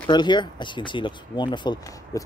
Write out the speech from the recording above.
Grille here, as you can see, looks wonderful with